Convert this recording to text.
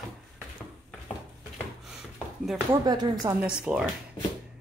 There are 4 bedrooms on this floor.